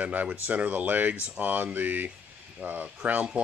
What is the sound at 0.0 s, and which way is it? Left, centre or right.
Speech, right.